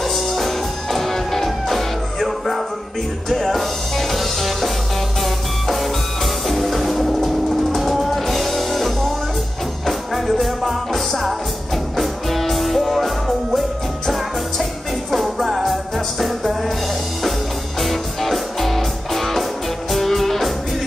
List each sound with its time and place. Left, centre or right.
0.0 s music: centre
17.7 s music: centre